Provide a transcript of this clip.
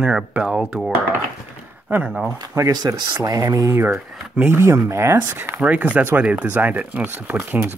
There a belt or a, I don't know, like I said, a slammy or maybe a mask, right? Because that's why they designed it, was to put Kane's